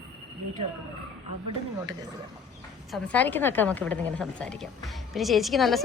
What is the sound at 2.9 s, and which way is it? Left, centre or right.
A woman's voice, centre.